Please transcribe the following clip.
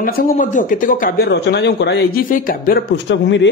ଜଗନ୍ନାଥଙ୍କୁ ମଧ୍ୟ କେତେକ କାବ୍ୟର ରଚନା ଯେଉଁ କରାଯାଇଛି, ସେଇ କାବ୍ୟର ପୃଷ୍ଠଭୂମିରେ।